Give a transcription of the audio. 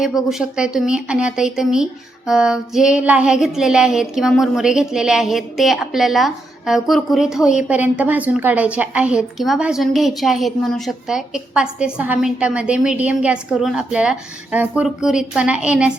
हे बघू शकताय तुम्ही. आणि आता इथं मी जे लाह्या घेतलेल्या आहेत किंवा मुरमुरे घेतलेले आहेत ते आपल्याला कुरकुरीत होईपर्यंत भाजून काढायचे आहेत किंवा भाजून घ्यायचे आहेत म्हणू शकताय. एक 5 ते 6 मिनटामध्ये मीडियम गॅस करून आपल्याला कुरकुरीतपणा येण्यासाठी.